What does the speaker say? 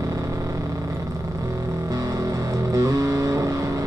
(no speech)